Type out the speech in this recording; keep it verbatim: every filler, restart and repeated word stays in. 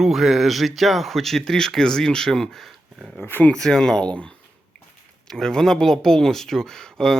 Друге життя, хоч і трішки з іншим е, функціоналом. Е, Вона була повністю е,